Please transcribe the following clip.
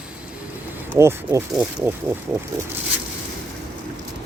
Of of of of of of of.